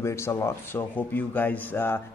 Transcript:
It's a lot. So hope you guys.